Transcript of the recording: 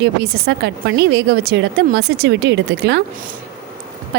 பீசஸாக கட் பண்ணி வேக வச்சு எடுத்து மசிச்சு விட்டு எடுத்துக்கலாம்.